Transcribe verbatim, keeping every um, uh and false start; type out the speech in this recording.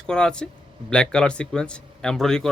করা আছে, black colour sequence embroidery করা।